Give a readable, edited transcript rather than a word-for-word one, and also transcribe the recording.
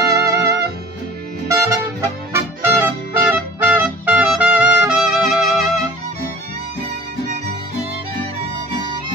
(no speech)